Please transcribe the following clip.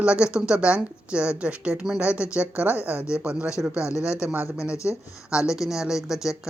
लगेच तुमचं बँक जे स्टेटमेंट आहे ते चेक करा. जे 1500 रुपये आलेले आहे ते मार्च महिन्याचे आले की नाही आले एकदा चेक करा.